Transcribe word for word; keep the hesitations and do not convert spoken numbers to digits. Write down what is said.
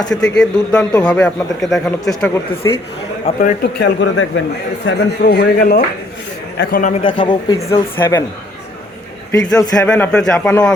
কাছে থেকে দুর্দান্তভাবে আপনাদেরকে দেখানোর চেষ্টা করতেছি, আপনারা একটু খেয়াল করে দেখবেন। সেভেন প্রো হয়ে গেল, এখন আমি দেখাবো pixel seven. Pixel seven আপনার জাপানও।